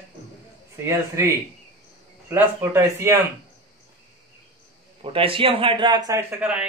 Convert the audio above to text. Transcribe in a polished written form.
Cl3 plus potassium hydroxide से कराएंगे।